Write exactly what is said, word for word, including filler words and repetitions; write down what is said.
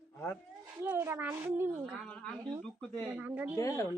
আর? এটা বান্ধব নিমুগা। দুঃখ দে। বান্ধব।